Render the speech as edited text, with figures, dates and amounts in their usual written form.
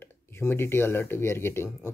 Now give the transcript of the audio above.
Humidity alert we are getting.